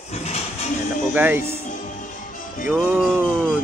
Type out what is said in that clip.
Ayan na po guys. Yun.